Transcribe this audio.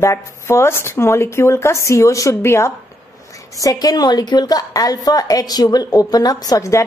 That first molecule ka CO should be up, second molecule ka alpha H you will open up such that